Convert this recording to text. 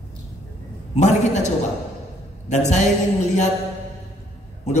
Mari kita coba. Dan saya ingin melihat.